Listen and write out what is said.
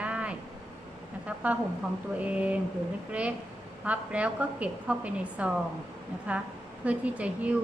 ได้ นะคะผ้าห่มของตัวเองผืนเล็กๆพับแล้วก็เก็บเข้าไปในซองนะคะ เพื่อที่จะหิ้ว